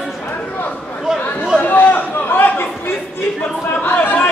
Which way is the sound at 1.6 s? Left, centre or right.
Left.